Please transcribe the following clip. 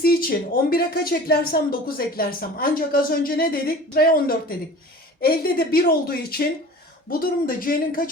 İçin 11'e kaç eklersem 9 eklersem. Ancak az önce ne dedik? Sıraya 14 dedik. Elde de 1 olduğu için bu durumda C'nin kaç